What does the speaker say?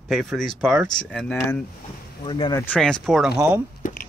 Pay for these parts, and then we're gonna transport them home.